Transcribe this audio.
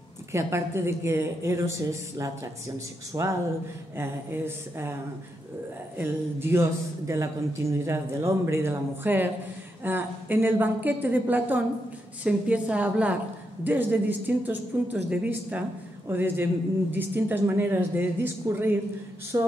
Que aparte de que Eros es la atracción sexual, es el dios de la continuidad del hombre y de la mujer, en el banquete de Platón se empieza a hablar desde distintos puntos de vista o desde distintas maneras de discurrir.